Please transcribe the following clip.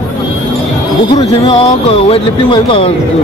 Buphuru simi o weightlifting bai.